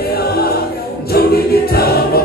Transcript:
Njoni.